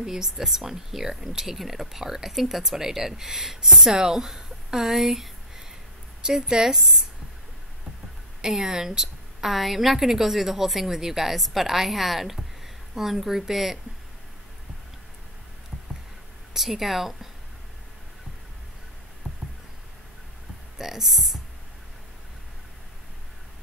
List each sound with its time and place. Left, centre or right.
0.0 s speech: centre
6.2 s a woman's voice: right
8.4 s a woman's voice: centre
9.5 s speech: centre
16.5 s speech: centre
19.2 s a sound: right
20.7 s speech: centre